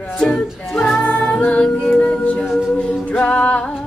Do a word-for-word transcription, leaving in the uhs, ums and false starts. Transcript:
That's snug in a jar. Drop.